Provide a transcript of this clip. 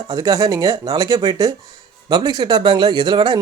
அதுக்காக நீங்கள் நாளைக்கே போயிட்டு பப்ளிக் செக்டார் பேங்க்கில் எதில் வேணால்.